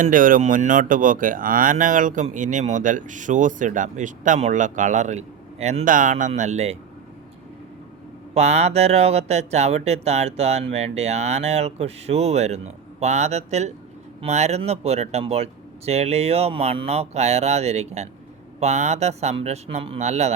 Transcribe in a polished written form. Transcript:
ഒരു മുന്നോട്ട് പോക്ക്. ആനകൾക്കും ഇനി മുതൽ ഷൂസ് ഇടാം, ഇഷ്ടമുള്ള കളറിൽ. എന്താണെന്നല്ലേ? പാദരോഗത്തെ ചവിട്ടിത്താഴ്ത്താൻ വേണ്ടി ആനകൾക്ക് ഷൂ വരുന്നു. പാദത്തിൽ മരുന്ന് പുരട്ടുമ്പോൾ ചെളിയോ മണ്ണോ കയറാതിരിക്കാൻ പാദസംരക്ഷണം നല്ലതാണ്.